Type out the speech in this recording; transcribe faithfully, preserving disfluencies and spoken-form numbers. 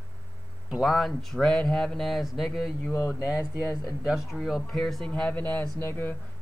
Blonde dread having ass nigga. You old nasty ass industrial piercing having ass nigga.